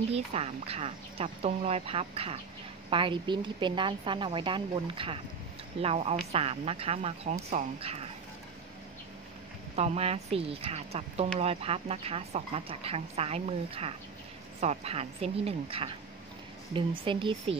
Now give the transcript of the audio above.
ที่3ค่ะ จับตรงรอยพับค่ะ ปลายริบบิ้นที่เป็นด้านสั้นเอาไว้ด้านบนค่ะ เราเอา3นะคะมาคล้อง2ค่ะ ต่อมา4ค่ะ จับตรงรอยพับนะคะ สอดมาจากทางซ้ายมือค่ะ สอดผ่านเส้นที่1ค่ะ ดึงเส้นที่4